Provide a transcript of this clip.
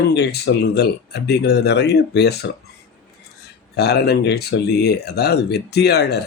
சொல்லுதல் அப்படிங்கிறத நிறைய பேசுகிறோம். காரணங்கள் சொல்லியே, அதாவது வெற்றியாளர்.